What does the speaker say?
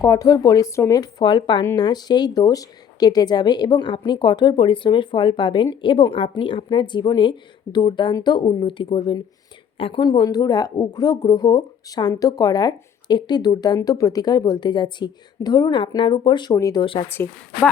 কঠোর পরিশ্রমের ফল পান না, সেই দোষ কেটে যাবে এবং আপনি কঠোর পরিশ্রমের ফল পাবেন এবং আপনি আপনার জীবনে দুর্দান্ত উন্নতি করবেন। এখন বন্ধুরা, উগ্র গ্রহ শান্ত করার একটি দুর্দান্ত প্রতিকার বলতে যাচ্ছি। ধরুন আপনার উপর শনি দোষ আছে বা